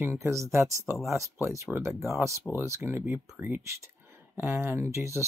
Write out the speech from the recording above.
Because that's the last place where the gospel is going to be preached. And Jesus